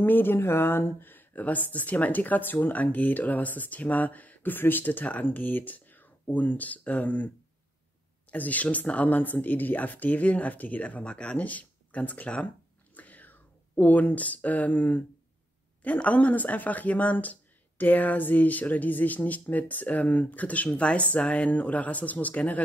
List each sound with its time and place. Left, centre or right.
0.0 s speech: left
8.3 s speech: left